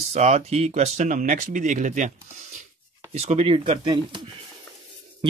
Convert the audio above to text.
साथ ही क्वेश्चन हम नेक्स्ट भी देख लेते हैं, इसको भी रीड करते हैं।